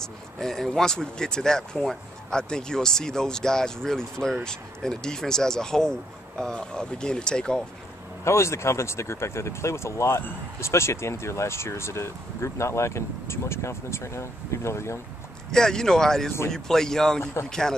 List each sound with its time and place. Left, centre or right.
0.0 s speech: centre
8.2 s speech: left
15.5 s speech: centre
17.2 s speech: left
17.5 s speech: centre